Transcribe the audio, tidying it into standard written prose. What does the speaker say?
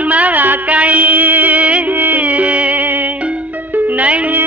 မႃးၵႆ ၼႆ